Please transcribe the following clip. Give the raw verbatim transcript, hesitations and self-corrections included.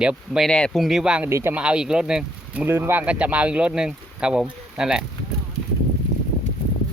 ดี๋ยวไม่แน่พรุ่งนี้ว่างเดี๋ยวจะมาเอาอีกรถหนึ่งมะรืนว่างก็จะมาเอาอีกรถหนึ่งครับผมนั่นแหละ